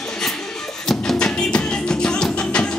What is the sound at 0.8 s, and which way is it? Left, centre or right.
Music, centre.